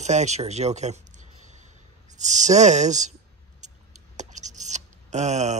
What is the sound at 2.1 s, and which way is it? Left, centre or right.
Speech, right.